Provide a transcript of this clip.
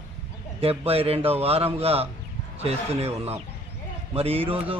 72వ వారంగా చేస్తూనే ఉన్నాం. మరి ఈరోజు.